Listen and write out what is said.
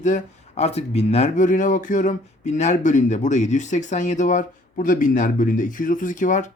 Artık binler bölüğüne bakıyorum. Binler bölüğünde burada 787 var. Burada binler bölüğünde 232 var.